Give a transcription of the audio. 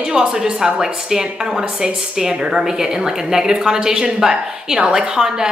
I do also just have like I don't want to say standard or make it in like a negative connotation, but you know, like Honda